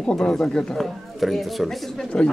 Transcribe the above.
¿Cuánto la tanqueta? 30 soles.